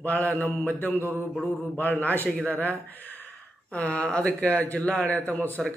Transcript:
ಭಾಳ ನಮ್ಮ ಮಧ್ಯಮದವರು, ಬಡವರು ಭಾಳ ನಾಶ ಆಗಿದ್ದಾರೆ. ಅದಕ್ಕೆ ಜಿಲ್ಲಾ ಆಡಳಿತ ಮತ್ತು ಸರ್ಕಾರ.